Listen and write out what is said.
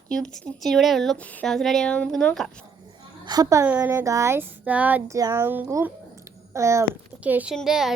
Cubes ഇച്ചിരി കൂടെ ഉള്ളൂ. ഹൗസ് റെഡിയാകാൻ നമുക്ക് നോക്കാം. അപ്പം അങ്ങനെ ഗായ്സ്, ജാങ്കു കേശുവിന്റെ.